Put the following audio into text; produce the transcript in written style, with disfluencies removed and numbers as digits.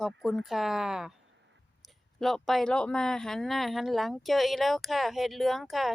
ขอบคุณค่ะ เลาะไปเลาะมาหันหน้าหันหลังเจออีกแล้วค่ะ เห็ดเหลืองค่ะ